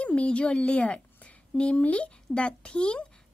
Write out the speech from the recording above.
Major layer, namely the thin